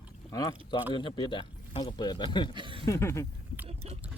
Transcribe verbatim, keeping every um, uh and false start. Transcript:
เอาเนาะตอนอื่นถ้าปิดอ่ะเขาก็เปิดไป